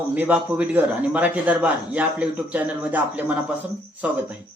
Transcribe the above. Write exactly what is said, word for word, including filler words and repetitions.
मी बापू विटगर आणि मराठी दरबार या आपल्या युट्यूब चॅनलमध्ये आपले मनापासून स्वागत आहे.